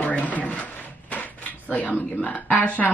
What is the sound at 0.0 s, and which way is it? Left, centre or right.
Drawer open or close, left.